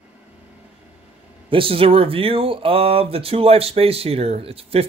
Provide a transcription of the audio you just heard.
This is a review of the TooLife space heater. It's